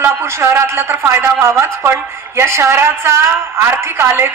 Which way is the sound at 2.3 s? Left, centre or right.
Right.